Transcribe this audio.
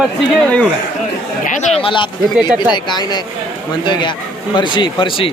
घ्या ना आम्हाला आता तुम्ही घेतली नाही, काय नाही म्हणतोय, घ्या. फरशी फरशी.